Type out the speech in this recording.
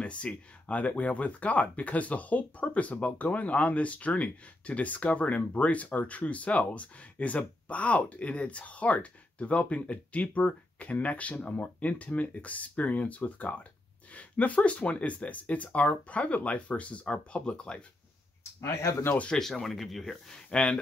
Intimacy that we have with God, because the whole purpose about going on this journey to discover and embrace our true selves is about, in its heart, developing a deeper connection, a more intimate experience with God. And the first one is this. It's our private life versus our public life. I have an illustration I want to give you here. And